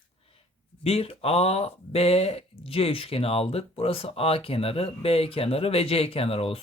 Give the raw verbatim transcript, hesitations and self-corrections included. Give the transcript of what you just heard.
Bir A B C üçgeni aldık. Burası A kenarı, B kenarı ve C kenarı olsun.